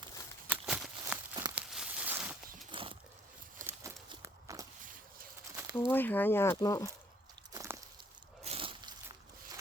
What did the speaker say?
โอ้ย หายากเนาะ